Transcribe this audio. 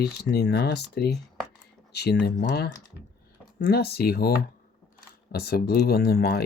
Новорічний настрій чи нема? У нас його особливо немає.